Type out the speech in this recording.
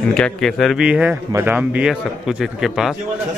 इनका केसर भी है, बादाम भी है, सब कुछ इनके पास।